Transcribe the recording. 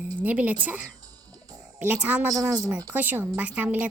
Ne bileti? Bilet almadınız mı? Koşun, baştan bilet.